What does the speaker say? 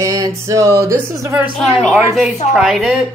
And so this is the first time RJ's tried it.